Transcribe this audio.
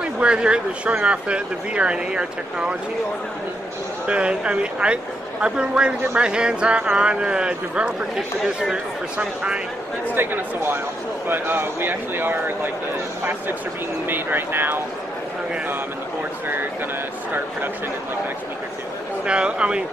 Where they're showing off the VR and AR technology. But I mean, I've been wanting to get my hands on a developer kit for this for some time. It's taken us a while, but we actually are, like, the plastics are being made right now, and the boards are going to start production in like the next week or two. Now, I mean,